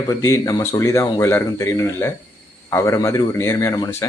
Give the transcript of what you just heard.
பற்றி நம்ம சொல்லி தான் உங்கள் எல்லாருக்கும் தெரியணும்னு இல்லை. அவரை மாதிரி ஒரு நேர்மையான மனுஷன்.